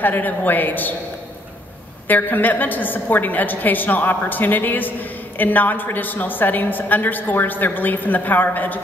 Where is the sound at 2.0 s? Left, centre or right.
Left.